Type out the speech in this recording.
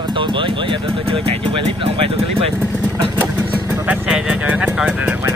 Tôi bữa giờ tôi chưa chạy, chưa quay clip, ông quay tôi cái clip đi. Tôi test xe cho khách coi này, quay.